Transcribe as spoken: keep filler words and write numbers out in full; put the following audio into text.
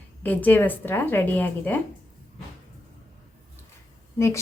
ಗೆಜ್ಜೆ ವಸ್ತ್ರ ರೆಡಿಯಾಗಿದೆ. ನೆಕ್ಸ್ಟ್.